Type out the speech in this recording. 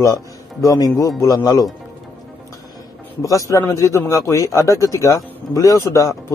2 minggu bulan lalu. Bekas Perdana Menteri itu mengakui ada ketika beliau sudah